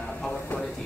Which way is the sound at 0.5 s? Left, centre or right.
Left.